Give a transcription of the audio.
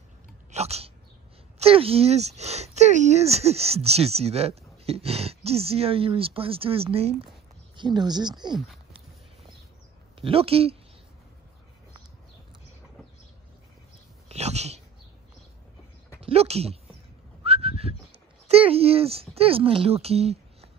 Loki. There he is. There he is. Did you see that? Did you see how he responds to his name? He knows his name. Loki. Loki. Loki. There he is. There's my Loki.